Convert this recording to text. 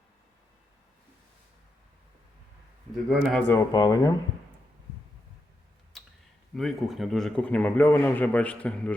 Індивідуальне газове опалення. Ну і кухня. Дуже кухня мебльована вже, бачите, дуже.